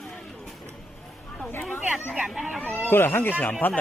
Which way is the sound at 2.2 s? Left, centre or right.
Centre.